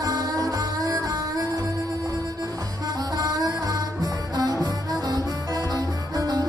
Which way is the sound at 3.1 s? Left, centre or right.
Right.